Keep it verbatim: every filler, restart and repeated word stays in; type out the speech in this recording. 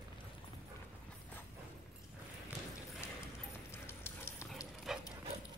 (no speech)